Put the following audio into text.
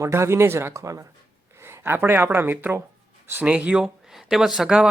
મઢાવીને જ રાખવાના. આપણે આપણા મિત્રો, સ્નેહીઓ તેમજ સગા.